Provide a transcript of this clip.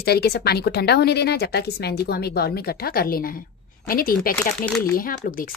इस तरीके से पानी को ठंडा होने देना है जब तक इस मेहंदी को हमें एक बाउल में इकट्ठा कर लेना है। मैंने 3 पैकेट अपने लिए लिए हैं, आप लोग देख सकते हैं।